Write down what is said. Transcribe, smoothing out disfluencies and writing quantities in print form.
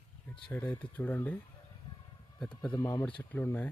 ఇటు సైడ్ అయితే చూడండి పెద్ద పెద్ద మామిడి చెట్లు ఉన్నాయి.